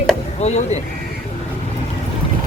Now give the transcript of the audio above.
हो, येऊ दे.